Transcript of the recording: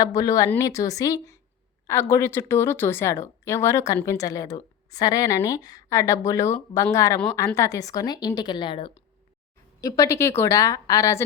డబ్బులు అన్నీ చూసి ఆ గుడి చుట్టూరు చూశాడు. ఎవరూ కనిపించలేదు. సరేనని ఆ డబ్బులు బంగారము అంతా తీసుకొని ఇంటికి వెళ్ళాడు. ఇప్పటికీ కూడా ఆ.